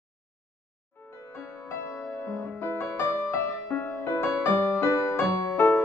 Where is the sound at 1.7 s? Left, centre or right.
Left.